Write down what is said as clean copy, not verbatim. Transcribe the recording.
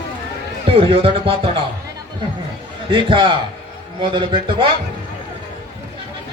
దుర్యోధన పాత్రన ఇక మొదలు పెట్టుమా.